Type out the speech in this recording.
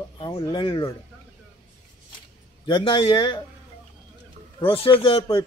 हांव लँडलॉर्ड. जेन्ना हे प्रोसिजर पळय.